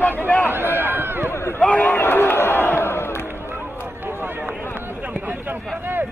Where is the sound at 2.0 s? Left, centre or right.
Left.